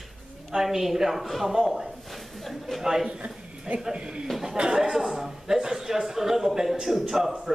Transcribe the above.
I mean, now, come on. This is just a little bit too tough for